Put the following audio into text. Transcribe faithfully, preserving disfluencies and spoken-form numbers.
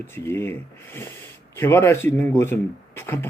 솔직히 개발할 수 있는 곳은 북한.